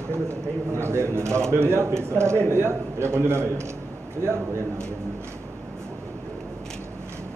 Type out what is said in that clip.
அப்படியே இருங்க. சார், அப்படியே இருங்க sir, please sir. ஐயா, கொஞ்ச நேரம் ஐயா. ஐயா.